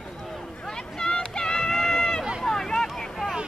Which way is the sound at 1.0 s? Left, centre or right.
Centre.